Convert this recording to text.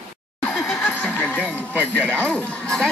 Sa kanyang paggalaw.